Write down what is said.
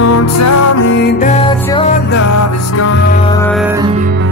Don't tell me that your love is gone.